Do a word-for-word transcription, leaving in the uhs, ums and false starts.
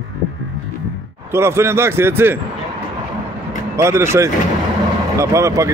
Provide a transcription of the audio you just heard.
Τώρα αυτό είναι εντάξει, έτσι. Άντε ρε Σαΐδ. Να πάμε.